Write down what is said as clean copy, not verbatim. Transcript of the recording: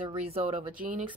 The result of a gene